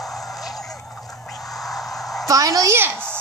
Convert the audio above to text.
Finally, yes!